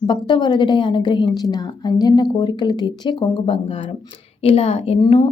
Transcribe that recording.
భక్తవరదుడై అనుగ్రహించిన అంజన్న కోరికలు తీర్చే కొంగు బంగారం. ఇలా ఎన్నో.